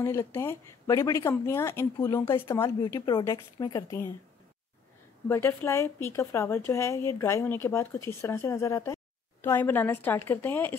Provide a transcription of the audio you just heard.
होने लगते हैं। बड़ी बड़ी कंपनियां इन फूलों का इस्तेमाल ब्यूटी प्रोडक्ट्स में करती हैं। बटरफ्लाई पी का फ्लावर जो है ये ड्राई होने के बाद कुछ इस तरह से नज़र आता है। तो आइए बनाना स्टार्ट करते हैं।